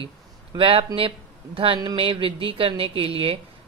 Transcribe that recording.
वह अपने धन में वृद्धि करने के लिए।